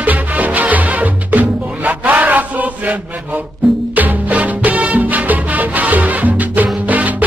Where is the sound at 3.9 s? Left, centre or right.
Right.